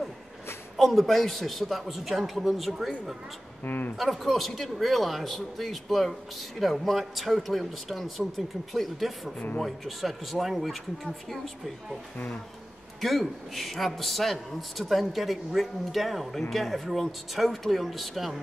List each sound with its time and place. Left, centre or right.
0.7 s a man's voice: centre
3.6 s speech: left
3.9 s a man's voice: centre
13.0 s a man's voice: centre